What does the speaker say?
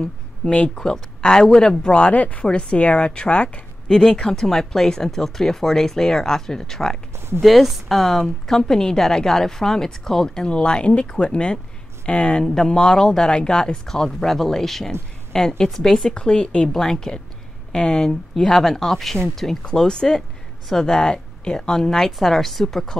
Made quilt. I would have brought it for the Sierra Trek. They didn't come to my place until 3 or 4 days later after the trek. This company that I got it from, it's called Enlightened Equipment, and the model that I got is called Revelation. And it's basically a blanket, and you have an option to enclose it so that on nights that are super cold.